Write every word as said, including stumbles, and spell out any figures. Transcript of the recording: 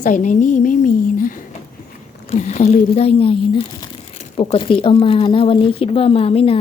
ใส่ในนี่ไม่มีนะ ลืมได้ไงนะ ปกติเอามานะ วันนี้คิดว่ามาไม่นาน